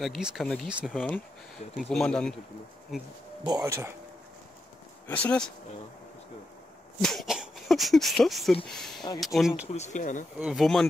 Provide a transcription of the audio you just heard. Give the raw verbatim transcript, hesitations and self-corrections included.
Einer Gießkanne gießen hören. Und wo man dann. Und, boah, Alter. Hörst du das? Ja, ich hab's gehört. Was ist das denn? Und Ah, gibt's so ein cooles Flair, ne? Wo man